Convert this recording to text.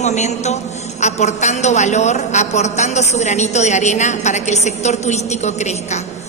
Momento aportando valor, aportando su granito de arena para que el sector turístico crezca.